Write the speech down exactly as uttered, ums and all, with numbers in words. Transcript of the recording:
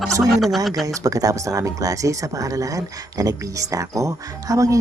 So yun na nga guys, pagkatapos ng aming klase sa paaralan, ay nagbihis na ako habang.